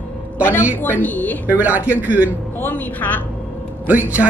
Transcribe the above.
ตอนนี้เป็นเวลาเที่ยงคืน เพราะว่ามีพระ เฮ้ยใช่